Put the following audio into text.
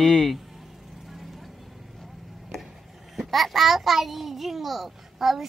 Gak tahu kali jinggo. Nggak.